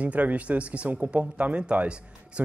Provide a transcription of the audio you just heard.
Entrevistas que são comportamentais, que são